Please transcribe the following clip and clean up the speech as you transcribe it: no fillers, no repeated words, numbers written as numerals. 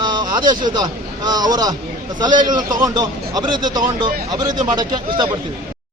ಆದೇಶದ ಅವರ ಸಲಹೆಗಳನ್ನ ತಗೊಂಡು ಅಭಿವೃದ್ಧಿ ಮಾಡೋಕ್ಕೆ ಇಷ್ಟಪಡ್ತೀವಿ.